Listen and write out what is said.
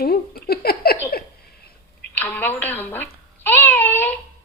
हंबा कुठे हंबा?